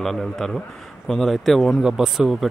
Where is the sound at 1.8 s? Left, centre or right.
Centre.